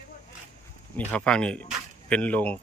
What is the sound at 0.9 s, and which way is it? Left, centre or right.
Speech, centre.